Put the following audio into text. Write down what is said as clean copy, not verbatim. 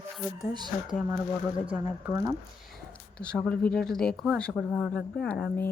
শ্রদ্ধার সাথে আমার বড়দের জানাই প্রণাম। তো সকল ভিডিওটা দেখো, আশা করি ভালো লাগবে। আর আমি।